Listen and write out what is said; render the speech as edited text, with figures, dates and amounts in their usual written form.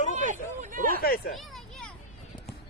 Рухайся, рухайся.